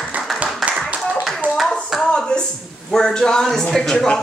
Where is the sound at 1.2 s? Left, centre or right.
Centre.